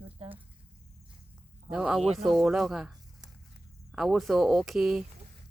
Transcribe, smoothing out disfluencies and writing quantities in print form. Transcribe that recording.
แล้วอาวุโสแล้วค่ะ อาวุโสโอเค